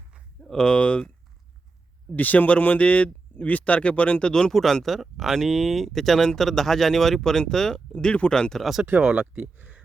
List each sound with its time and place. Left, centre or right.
0.5 s speech: centre
2.1 s speech: left; by 4.5 s centre
4.5 s speech: centre
7.9 s speech: left
8.3 s speech: centre
8.9 s speech: right
9.4 s speech: right